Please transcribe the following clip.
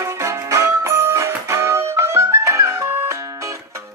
(no speech)